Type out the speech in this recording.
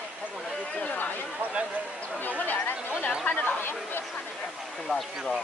扭过脸来，扭过脸看着老爷，别看着人。这么大知道。